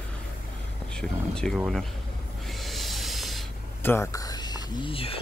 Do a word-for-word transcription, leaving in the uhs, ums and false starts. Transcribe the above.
Все ремонтировали. Так, и...